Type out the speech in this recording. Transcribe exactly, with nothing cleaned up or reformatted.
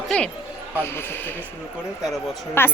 ওকে, পাঁচ বছর থেকে শুরু করে তেরো বছর। পাঁচ।